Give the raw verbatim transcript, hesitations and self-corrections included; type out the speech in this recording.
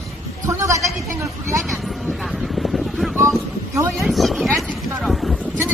손호과장 집행을 후회하지 않습니다. 그리고 더 열심히 일할 수 있도록 저는.